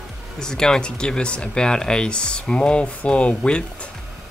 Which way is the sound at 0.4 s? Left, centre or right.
Centre.